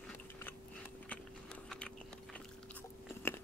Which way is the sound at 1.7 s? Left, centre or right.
Centre.